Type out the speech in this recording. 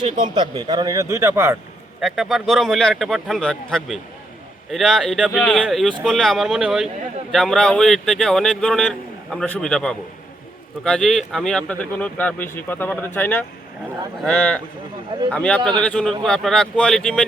কম থাকবে, কারণ এটা দুইটা পার্ট, একটা পার্ট গরম হলে আরেকটা পার্ট ঠান্ডা থাকবে। এটা বিল্ডিংয়ে ইউজ করলে আমার মনে হয় যে আমরা ওই থেকে অনেক ধরনের আমরা সুবিধা পাবো। তো কাজেই আমি আপনাদের কোনো তার বেশি কথা বাড়াতে চাই না। আমি আপনাদের কাছে অনুরোধ করবো, আপনারা কোয়ালিটি।